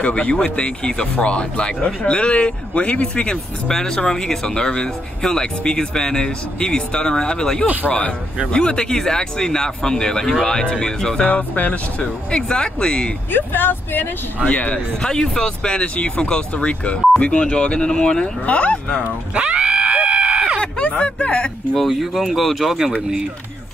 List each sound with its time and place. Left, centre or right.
0.0 s speech: left
7.6 s speech: right
8.5 s speech: centre
11.2 s speech: left
13.3 s speech: left
14.4 s speech: left
15.0 s speech: centre
18.4 s speech: left
19.3 s screaming: right
20.6 s a sound: left
21.7 s speech: centre